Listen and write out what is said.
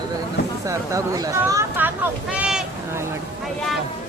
ನಮ್ಗೆ ಸಹ ಅರ್ಥ ಆಗುದಿಲ್ಲ ಅಷ್ಟು. ನೋಡಿ.